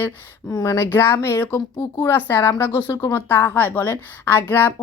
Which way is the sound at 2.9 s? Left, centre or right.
Left.